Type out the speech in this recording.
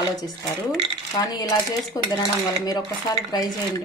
ఆలోచిస్తారు. కానీ ఇలా చేసుకుని తినడం వల్ల మీరు ఒక్కసారి ట్రై చేయండి.